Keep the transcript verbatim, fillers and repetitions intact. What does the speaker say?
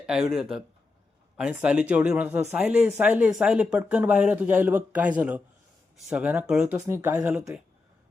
आईवडील येतात आणि सायलीचे वडील म्हणतात, सायले, सायले, सायले, पटकन बाहेर ये, तुझ्या आईला बघ काय झालं. सगळ्यांना कळतच नाही काय झालं ते.